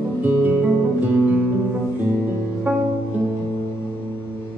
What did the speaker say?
(no speech)